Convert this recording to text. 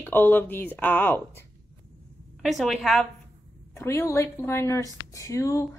All of these out. Okay, so we have 3 lip liners, 2